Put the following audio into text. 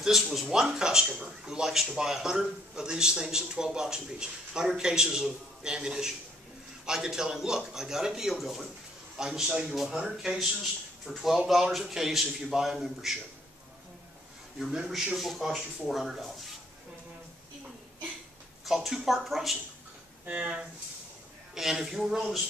This was one customer who likes to buy 100 of these things at $12 a piece, 100 cases of ammunition. I could tell him, look, I got a deal going. I can sell you 100 cases for $12 a case if you buy a membership. Your membership will cost you $400. Called two-part pricing. Yeah. And if you were willing to